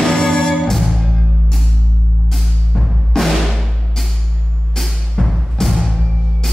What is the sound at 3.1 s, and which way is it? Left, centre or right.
Music, centre.